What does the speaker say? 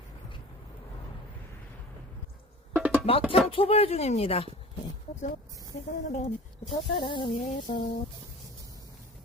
막창 초벌 중입니다. 첫사랑을 위해서.